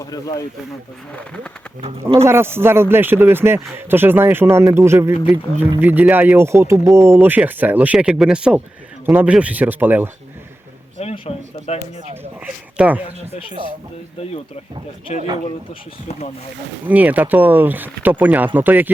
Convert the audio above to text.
Гризає, то вона так, знаєш. Вона зараз ближче до весни, то ще знаєш, вона не дуже відділяє охоту, бо лошек це. Лошек якби не ссов, вона б жившися розпалила. А він що, він та дай нічого. Так. Я вже те щось даю трохи тих черів, але то щось все одно не годно. Ні, та то понятно. То як.